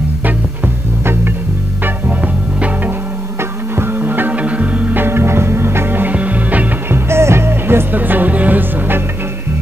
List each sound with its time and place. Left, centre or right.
3.7 s music: right
5.0 s music: right
6.9 s music: right